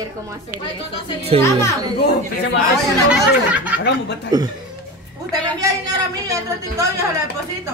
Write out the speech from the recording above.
¿Cómo hacer eso? Sí. Hagamos batalla. Usted me envía dinero a mí y entro a TikTok y se lo deposito.